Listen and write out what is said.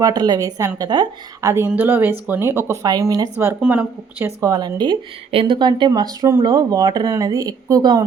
వాటర్లో వేసాను కదా, అది ఇందులో వేసుకొని ఒక 5 మినిట్స్ వరకు మనం కుక్ చేసుకోవాలండి. ఎందుకంటే మష్రూమ్లో వాటర్ అనేది ఎక్కువగా.